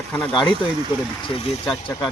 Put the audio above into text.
একখানা গাড়ি তৈরি করে দিচ্ছে, যে চার চাকা।